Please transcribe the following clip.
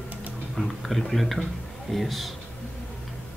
Open calculator, yes.